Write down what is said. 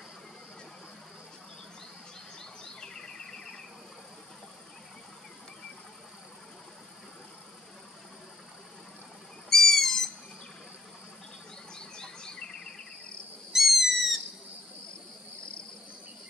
(no speech)